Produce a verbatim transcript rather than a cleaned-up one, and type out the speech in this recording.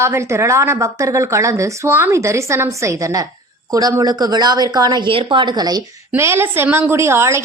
திரளான பக்தர்கள் கலந்து சுவாமி தரிசனம் செய்தனர். குடமுழுக்கு விழாவிற்கான ஏற்பாடுகளை மேல செம்மங்குடி ஆலய.